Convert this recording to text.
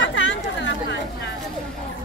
Tanto dalla Francia.